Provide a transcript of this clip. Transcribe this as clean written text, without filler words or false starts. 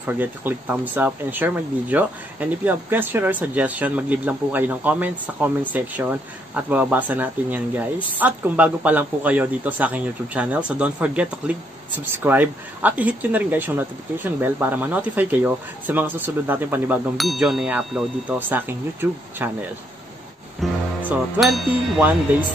Forget to click thumbs up and share my video. And if you have question or suggestion, mag-leave lang po kayo ng comments sa comment section at mababasa natin yan, guys. At kung bago pa lang po kayo dito sa aking YouTube channel, so don't forget to click subscribe at i-hit nyo na rin guys yung notification bell para ma-notify kayo sa mga susunod natin panibagong video na i-upload dito sa aking YouTube channel. So, 21 days.